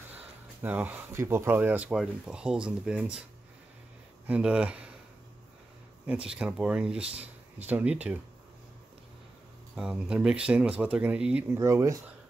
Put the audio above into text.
Now, people probably ask why I didn't put holes in the bins, and the answer's kind of boring. You just don't need to. They're mixed in with what they're going to eat and grow with.